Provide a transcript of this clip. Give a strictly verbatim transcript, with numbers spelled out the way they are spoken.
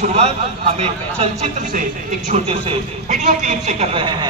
शुरुआत हम एक चलचित्र से, एक छोटे से वीडियो क्लिप से कर रहे हैं।